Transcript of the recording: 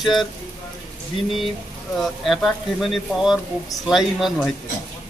Bini attack khaimani power bo slai mano hai.